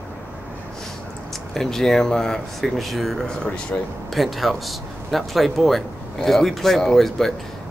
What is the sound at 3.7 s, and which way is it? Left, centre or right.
Speech, left.